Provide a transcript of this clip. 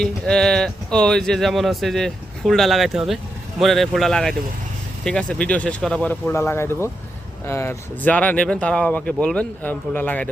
ওই যে যেমন হচ্ছে যে ফুলটা লাগাইতে হবে, মনে নেই, ফুলটা লাগাই দেবো, ঠিক আছে? ভিডিও শেষ করার পরে ফুলটা লাগাই দেবো। আর যারা নেবেন তারাও আমাকে বলবেন, আমি ফুলটা লাগাই দেবো।